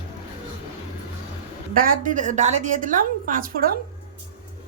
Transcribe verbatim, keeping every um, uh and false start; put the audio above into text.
ডাল ডালে দিয়ে দিলাম পাঁচ ফোড়ন।